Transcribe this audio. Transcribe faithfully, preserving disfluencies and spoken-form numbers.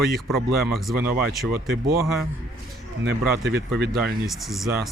Своїх проблемах звинувачувати Бога, не брати відповідальність за.